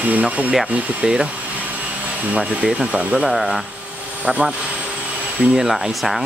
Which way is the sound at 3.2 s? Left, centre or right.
Centre.